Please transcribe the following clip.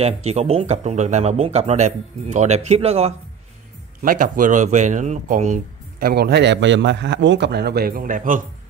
Em chỉ có 4 cặp trong đợt này mà 4 cặp nó đẹp, gọi đẹp khiếp đó các bác. Mấy cặp vừa rồi về nó còn, em còn thấy đẹp, mà giờ 4 cặp này nó về còn đẹp hơn.